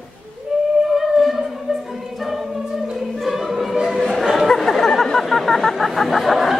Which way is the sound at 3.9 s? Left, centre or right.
Centre.